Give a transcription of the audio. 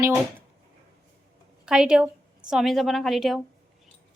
होत. खाली ठेव स्वामीचा, पण खाली ठेव.